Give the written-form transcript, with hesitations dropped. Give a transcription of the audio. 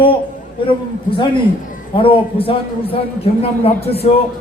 여러분 부산이 바로 부산, 울산, 경남을 합쳐서.